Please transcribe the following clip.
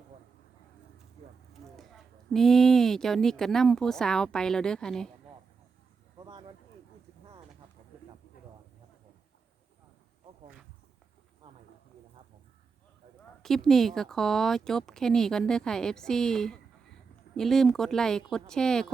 นี่เจ้านี่ก็นำผู้สาวไปแล้วเด้อค่ะนี่ ประมาณวันที่ 25 นะครับ ผมจะกลับอุดรนะครับผม ก็คง มาใหม่อีกทีนะครับผม คลิปนี้ก็ขอจบแค่นี้ก่อนเด้อค่ะ FC อย่าลืมกดไลค์กดแชร์